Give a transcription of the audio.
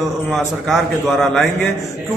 सरकार के द्वारा लाएंगे।